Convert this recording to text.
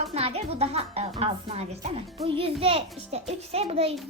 Çok nadir, bu daha az nadir, değil mi? Bu yüzde işte 3 ise bu da yüzde.